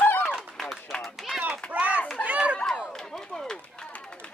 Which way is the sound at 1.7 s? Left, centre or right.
Right.